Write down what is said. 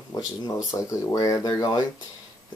which is most likely where they're going.